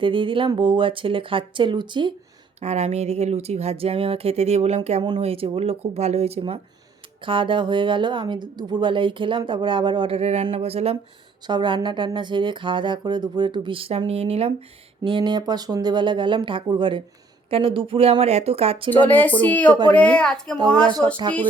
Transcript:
দিয়ে দিলাম। বউ আর ছেলে খাচ্ছে লুচি, আর আমি এদিকে লুচি ভাজছি। আমি আবার খেতে দিয়ে বললাম কেমন হয়েছে, বললো খুব ভালো হয়েছে মা। খাওয়া দাওয়া হয়ে গেল। আমি দুপুরবেলায় খেলাম, তারপরে আবার অর্ডারে রান্না বসালাম। সব রান্না টান্না সেরে খাওয়া দাওয়া করে দুপুরে একটু বিশ্রাম নিয়ে নিলাম। নিয়ে নেওয়ার পর সন্ধেবেলা গেলাম ঠাকুর ঘরে। কেন দুপুরে আমার এত কাজ ছিল, চলে এসেছি ওপরে। আজকে মহাষষ্ঠী।